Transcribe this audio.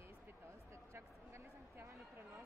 Ispit ostati. Čak ga nisam htjela ni prenositi.